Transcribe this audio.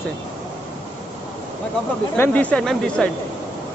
Ma'am, this side, ma'am, this side.